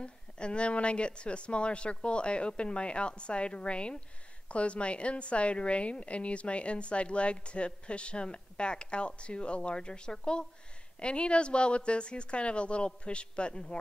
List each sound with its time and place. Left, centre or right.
0.0 s a woman's voice: left